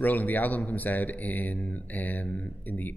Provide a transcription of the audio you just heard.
Roland, the album comes out in the